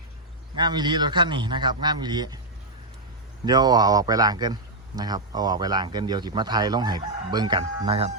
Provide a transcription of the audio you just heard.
งามอีหลีรถคันนี้นะครับงามอีหลี เดี๋ยวเอาออกไปล้างกันนะครับเอาออกไปล้างกันเดี๋ยวสิมาไทยลงให้เบิ่งกันนะครับ